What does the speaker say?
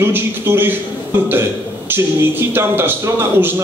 Ludzi, których te czynniki, tamta strona uznała.